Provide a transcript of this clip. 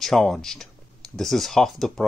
charged. This is half the